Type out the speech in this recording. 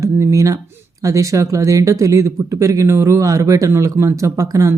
అంటుంది మీనా అదే షాక్లో. అదేంటో తెలియదు, పుట్టి పెరిగిన ఊరు, ఆరుబయట నులక మంచం, పక్కన.